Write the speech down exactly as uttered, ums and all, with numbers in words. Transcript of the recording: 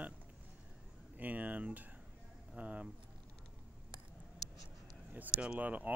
And um, it's got a lot of